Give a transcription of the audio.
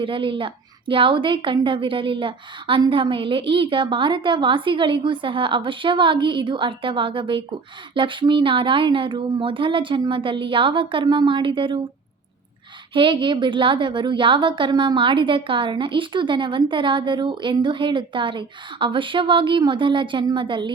ಇರಲಿಲ್ಲ, ಯಾವುದೇ ಖಂಡವಿರಲಿಲ್ಲ. ಅಂದ ಮೇಲೆ ಈಗ ಭಾರತವಾಸಿಗಳಿಗೂ ಸಹ ಅವಶ್ಯವಾಗಿ ಇದು ಅರ್ಥವಾಗಬೇಕು. ಲಕ್ಷ್ಮೀನಾರಾಯಣರು ಮೊದಲ ಜನ್ಮದಲ್ಲಿ ಯಾವ ಕರ್ಮ ಮಾಡಿದರು? ಹೇಗೆ ಬಿರ್ಲಾದವರು ಯಾವ ಕರ್ಮ ಮಾಡಿದ ಕಾರಣ ಇಷ್ಟು ಧನವಂತರಾದರು ಎಂದು ಹೇಳುತ್ತಾರೆ. ಅವಶ್ಯವಾಗಿ ಮೊದಲ ಜನ್ಮದಲ್ಲಿ.